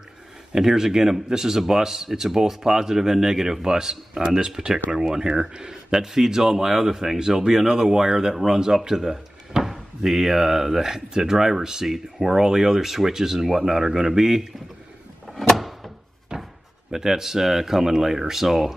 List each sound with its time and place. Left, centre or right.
0.5 s speech: centre
5.3 s speech: right
5.7 s speech: centre
15.5 s door: centre
16.9 s speech: centre